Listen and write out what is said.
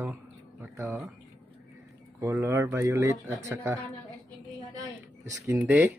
Ito. Color violet at saka skinde.